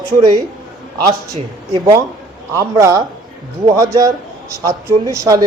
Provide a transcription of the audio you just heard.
বছরেই আসছে এবং আমরা 2047 সালে।